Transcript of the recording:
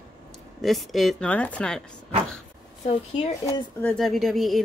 This is, no, that's not, ugh. So here is the WWE.